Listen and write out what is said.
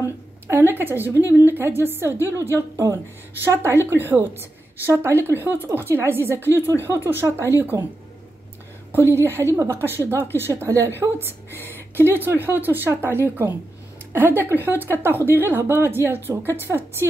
أنا كتعجبني منك هاد ديال السرديل وديال الطون. شاط عليك الحوت، شاط عليك الحوت أختي العزيزة، كليتو الحوت وشاط عليكم. قولي لي حليمة باقا شي دار كيشيط على الحوت؟ كليتو الحوت وشاط عليكم. هذاك الحوت كتاخدي غير الهبره ديالته كتفتي.